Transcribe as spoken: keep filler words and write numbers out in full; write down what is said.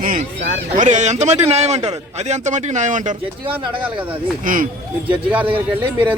మరి ఎంత మట్టికి న్యాయం అంటారు అది? అది ఎంత మట్టికి న్యాయం అంటారు? జడ్జి గారిని అడగాలి కదా అది. ఉమ్. మీరు జడ్జి గారి దగ్గరికి వెళ్ళి మీరు.